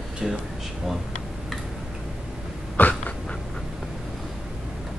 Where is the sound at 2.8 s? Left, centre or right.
Left.